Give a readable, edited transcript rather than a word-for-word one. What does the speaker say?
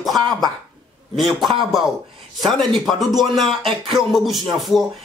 Aba, meekɔ aba o. Saa na nipa dodoɔ na ɛkra wɔn abusuafoɔ.